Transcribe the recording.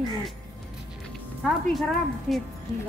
کاپی خراب تھی۔